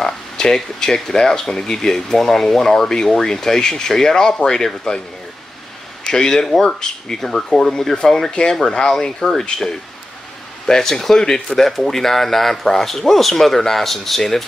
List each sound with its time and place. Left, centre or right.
0.0 s speech: centre
6.0 s speech: centre